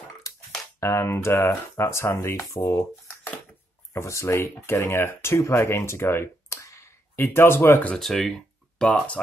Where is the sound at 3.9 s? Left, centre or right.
Left.